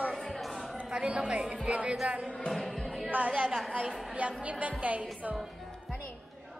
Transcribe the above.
Kanino kay if greater than? Ah, yeah, ay, yung given kay, so, kani.